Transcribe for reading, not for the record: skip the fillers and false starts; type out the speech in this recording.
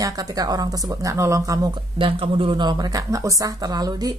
Ketika orang tersebut nggak nolong kamu dan kamu dulu nolong mereka, nggak usah terlalu di.